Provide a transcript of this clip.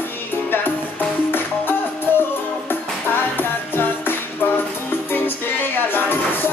Me down. Oh, I got to keep on moving, stay alive.